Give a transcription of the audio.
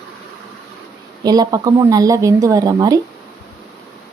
எல்லா பக்கமும் நல்லா வெந்து வர்ற மாதிரி.